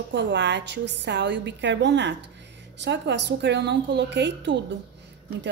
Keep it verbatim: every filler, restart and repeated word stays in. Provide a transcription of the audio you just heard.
Chocolate, o sal e o bicarbonato. Só que o açúcar eu não coloquei tudo. Então,